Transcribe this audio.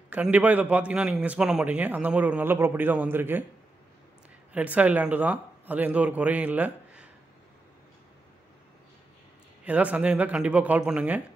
கண்டிப்பாக இதை பார்த்தீங்கன்னா நீங்கள் மிஸ் பண்ண மாட்டீங்க. அந்த மாதிரி ஒரு நல்ல ப்ராப்பர்ட்டி தான் வந்திருக்கு. Red soil land தான், அதில் எந்த ஒரு குறையும் இல்லை. ஏதாவது சந்தேகம் இருந்தால் கண்டிப்பாக கால் பண்ணுங்கள்.